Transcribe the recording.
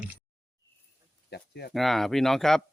จับเชือก พี่น้องครับ